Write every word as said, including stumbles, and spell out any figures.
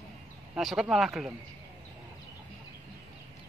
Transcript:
Nah, suket malah gelem.